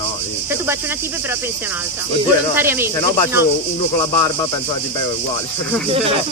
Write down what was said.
No, Cioè tu baci una tipa però pensi a un'altra. Oddio, no. Volontariamente. Se no bacio uno con la barba, penso alla tipa è uguale.